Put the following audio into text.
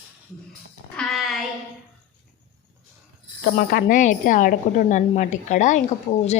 Hi. ఇంకా మా కన్నయ్య అయితే ఆడుకుంటుండ అనమాట ఇక్కడ. ఇంకా పూజ.